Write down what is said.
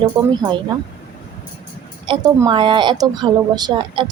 এরকমই হয় না? এত মায়া, এত ভালোবাসা, এত।